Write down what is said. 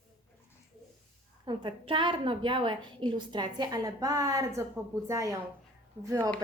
Są to czarno-białe ilustracje, ale bardzo pobudzają wyobraźnię.